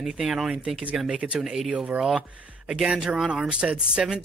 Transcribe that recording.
Anything. I don't even think he's going to make it to an 80 overall. Again, Terron Armstead, 17.